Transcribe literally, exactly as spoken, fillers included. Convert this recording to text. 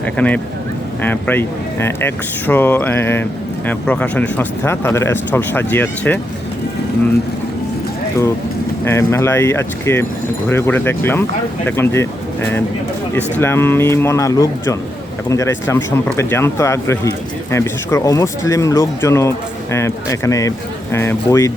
এখানে আহ, প্রায় একশো প্রকাশনী সংস্থা তাদের স্টল সাজিয়েছে। উম, তো আহ, মেলায় আজকে ঘুরে ঘুরে দেখলাম দেখলাম যে আহ, ইসলামী মনা লোকজন এবং যারা ইসলাম সম্পর্কে জানতে আগ্রহী, আহ, বিশেষ করে অমুসলিম লোকজনও আহ, এখানে আহ, বই।